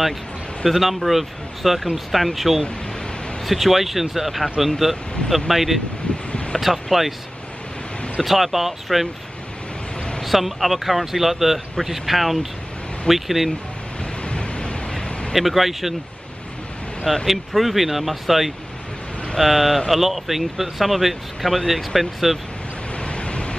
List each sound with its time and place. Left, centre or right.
0.7 s speech: centre
6.1 s a sound: left
6.6 s speech: centre
8.2 s speech: centre
10.2 s speech: centre
14.2 s a sound: left
15.3 s speech: centre
17.3 s speech: centre
23.0 s waves: left